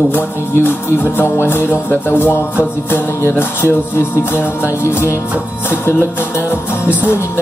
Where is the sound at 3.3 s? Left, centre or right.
Left.